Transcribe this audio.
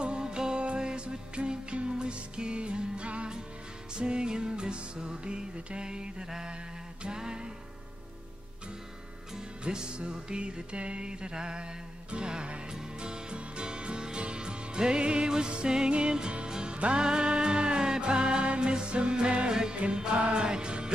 Old boys were drinking whiskey and rye, singing, "This'll be the day that I die. This'll be the day that I die." They were singing, "Bye, bye, Miss American Pie."